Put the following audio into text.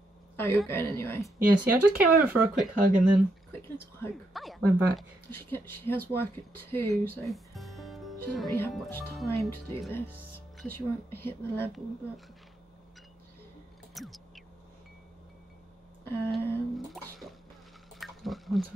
Oh, you're going anyway. Yeah, see, I just came over for a quick hug and then quick little hug. Went back. She has work at 2, so she doesn't really have much time to do this. So she won't hit the level, but... And stop. What,